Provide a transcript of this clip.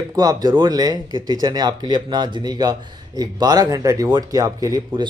को आप ज़रूर लें कि टीचर ने आपके लिए अपना ज़िंदगी का एक 12 घंटा डिवोट किया आपके लिए पूरे।